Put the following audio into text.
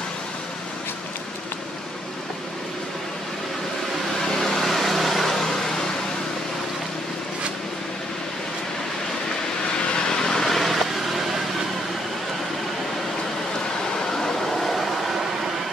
(no speech)